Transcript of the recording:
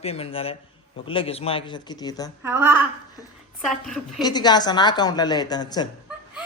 Payment झालाय. मग लगेच माझ्या खिशात किती येतं? हवा 60 रुपये. किती का असा ना अकाउंटला लय येतं. चल.